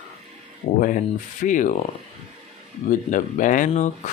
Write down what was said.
When viewed with the binoculars.